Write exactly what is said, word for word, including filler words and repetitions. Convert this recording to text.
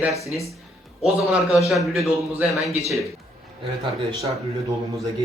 Edersiniz. O zaman arkadaşlar, lüle dolgumuza hemen geçelim. Evet arkadaşlar, lüle dolgumuza.